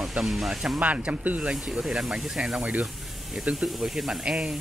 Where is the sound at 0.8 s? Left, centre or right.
Right.